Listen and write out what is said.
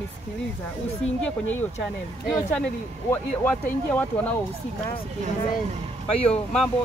Sikiliza, usiingie kwenye hiyo channel. Hiyo channel wataingia watu wanaohusika kusikiliza. Kwa hiyo mambo.